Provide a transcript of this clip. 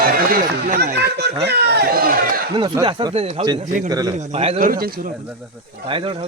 नाही, नसू दे, असंच नाही, राहू दे. पायाजवळ. पायाजवळ राहू.